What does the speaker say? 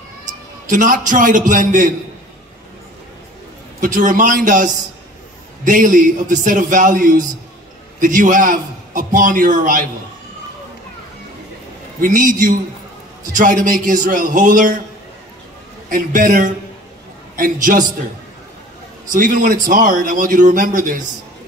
To not try to blend in, but to remind us daily of the set of values that you have upon your arrival. We need you to try to make Israel wholer and better and juster. So even when it's hard, I want you to remember this.